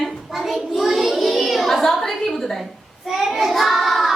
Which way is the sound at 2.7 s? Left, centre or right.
Centre.